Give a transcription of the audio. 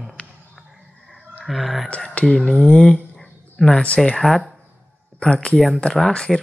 Nah, jadi ini nasihat bagian terakhir.